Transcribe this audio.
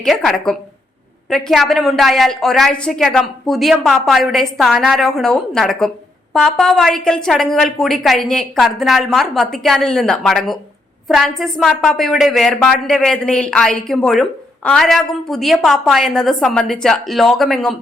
കടക്കും. പ്രഖ്യാപനമുണ്ടായാൽ ഒരാഴ്ചയ്ക്കകം പുതിയ പാപ്പായുടെ സ്ഥാനാരോഹണവും നടക്കും. പാപ്പാവാഴിക്കൽ ചടങ്ങുകൾ കൂടി കഴിഞ്ഞേ കർദിനാൾമാർ വത്തിക്കാനിൽ നിന്ന് മടങ്ങൂ. ഫ്രാൻസിസ് മാർപ്പാപ്പയുടെ വേർപാടിന്റെ വേദനയിൽ ആയിരിക്കുമ്പോഴും ആരാകും പുതിയ പാപ്പ എന്നത് സംബന്ധിച്ച് ലോകമെങ്ങും